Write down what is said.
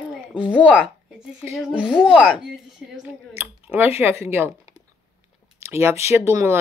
Во! Я тебе серьезно Во! Я тебе серьезно говорю. Вообще офигел. Я вообще думала,